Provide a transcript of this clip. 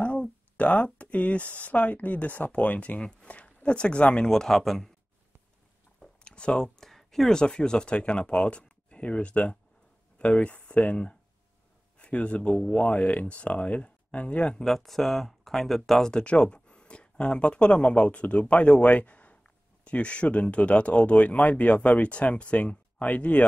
Now that is slightly disappointing. Let's examine what happened. So here is a fuse I've taken apart. Here is the very thin fusible wire inside, and yeah, that kind of does the job. But what I'm about to do, by the way, you shouldn't do that, although it might be a very tempting idea.